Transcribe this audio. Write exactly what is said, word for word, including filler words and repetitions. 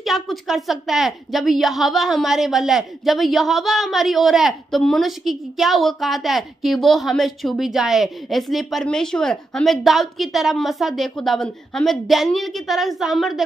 क्या कुछ कर सकता है जब यहोवा हमारे वाला है, जब यहोवा हमारी ओर है, तो मनुष्य की क्या औकात है कि वो हमें छू भी जाए। इसलिए परमेश्वर हमें दाऊद की तरह मसा दे खुदावंद, हमें दानियल की तरह सामर्थ दे।